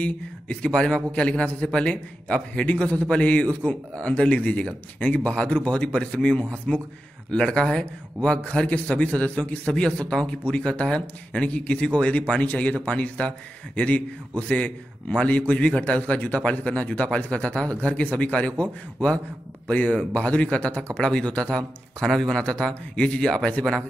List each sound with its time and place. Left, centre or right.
0.0 s a man's voice: left